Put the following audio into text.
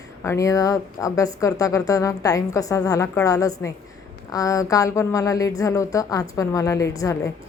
आणि अभ्यास करता करताना टाईम कसा झाला कळालंच नाही. काल पण मला लेट झालं होतं, आज पण मला लेट झालं आहे.